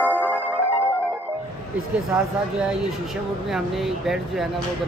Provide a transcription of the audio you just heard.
इसके साथ साथ जो है ये शीशम वुड में हमने एक बेड जो है ना वो।